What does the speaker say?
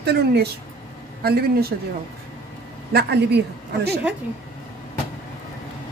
له النشا، قلبي النشا دي اهو. لا قلبيها علشان هاتي.